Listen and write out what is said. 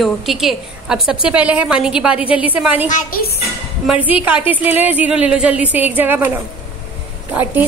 ठीक है, अब सबसे पहले है मानी की बारी। जल्दी से मानी, मर्जी कार्टिस ले लो या जीरो ले लो, जल्दी से एक जगह बनाओ। कार्टिस।